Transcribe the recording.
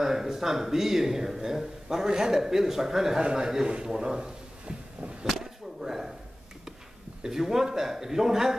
It's time to be in here, man. But I already had that feeling, so I kind of had an idea what's going on. But that's where we're at. If you want that, if you don't have